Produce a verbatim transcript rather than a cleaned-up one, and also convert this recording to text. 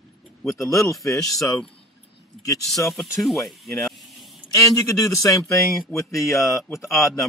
with the little fish. So get yourself a two-way, you know. And you could do the same thing with the, uh, with the odd number.